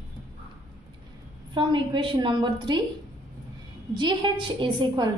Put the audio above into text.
From equation number 3, GH is equal